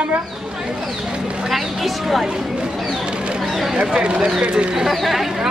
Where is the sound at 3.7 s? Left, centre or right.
Right.